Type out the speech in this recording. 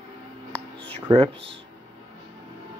Scripts.